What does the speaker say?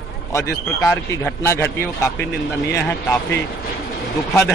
और जिस प्रकार की घटना घटी वो काफ़ी निंदनीय है, काफ़ी दुखद।